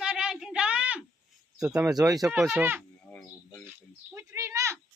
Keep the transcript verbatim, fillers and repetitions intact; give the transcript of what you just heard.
તો તમે જોઈ શકો છો. કૂતરી ના.